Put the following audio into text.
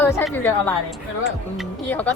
ออใช่ feel เรียนออนไลน์เลยไม่รู้แบบพี่เขาก็